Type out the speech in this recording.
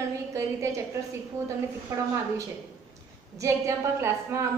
કઈ રીતે ચેપ્ટર શીખવું તમને શીખવાડવામાં આવ્યું છે. જે એક્ઝામ્પલ ક્લાસમાં.